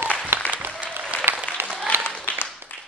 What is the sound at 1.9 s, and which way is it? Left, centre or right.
Applause, left.